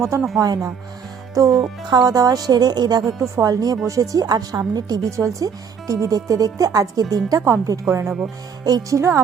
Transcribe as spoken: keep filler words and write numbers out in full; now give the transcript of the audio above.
মতন হয় না। তো খাওয়া দাওয়া সেরে এই দেখো একটু ফল নিয়ে বসেছি, আর সামনে টিভি চলছে। টিভি দেখতে দেখতে আজকের দিনটা কমপ্লিট করে নেব। এই ছিল।